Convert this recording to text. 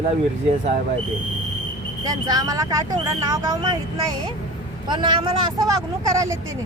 विरजे साहेब आहे ते. त्यांचं आम्हाला काय तेवढं नाव गाव माहित नाही, पण आम्हाला असं वागणूक करायला त्यांनी.